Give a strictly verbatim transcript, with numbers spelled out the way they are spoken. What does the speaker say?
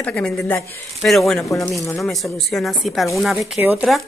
Para que me entendáis. Pero bueno, pues lo mismo, ¿no? Me soluciona así para alguna vez que otra.